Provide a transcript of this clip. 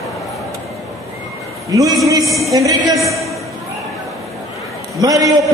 Luis Ruiz Enríquez. Mario.